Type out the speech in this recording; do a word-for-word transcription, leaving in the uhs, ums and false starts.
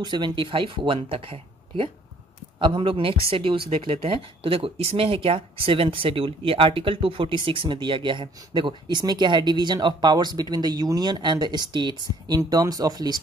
To seventy five one तक है, ठीक है। अब हम लोग नेक्स्ट शेड्यूल्स देख लेते हैं। तो देखो इसमें है क्या, सेवेंथ शेड्यूल, ये आर्टिकल दो सौ छियालीस में दिया गया है। देखो इसमें क्या है, division of powers between the union and the states in terms of list।